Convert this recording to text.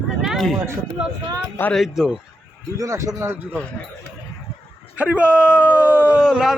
কি? আর এই তো দুজন একসাথে না জুতো। হরি বল।